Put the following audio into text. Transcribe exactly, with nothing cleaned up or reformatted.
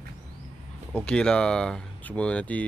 Okey lah. Cuma nanti.